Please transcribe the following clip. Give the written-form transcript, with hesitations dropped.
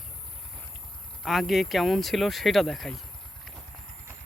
আগে কেমন ছিল সেটা দেখাই।